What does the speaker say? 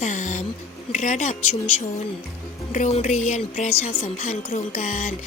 3. ระดับชุมชน โรงเรียนประชาสัมพันธ์โครงการ